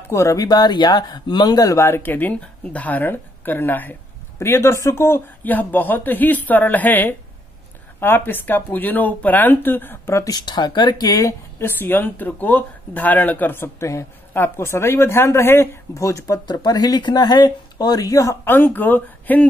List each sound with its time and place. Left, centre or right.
0.1 s speech: left
0.5 s speech: left
1.8 s speech: left
4.4 s a woman's voice: left
5.5 s speech: left
10.1 s speech: left
11.1 s speech: left
11.6 s a woman's voice: left
16.4 s speech: left
18.4 s speech: left